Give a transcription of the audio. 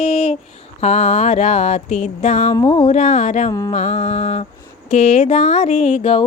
హారాతిద్దాము రారమ్మా Kedari.